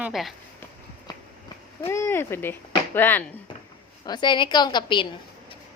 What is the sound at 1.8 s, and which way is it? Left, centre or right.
Speech, centre.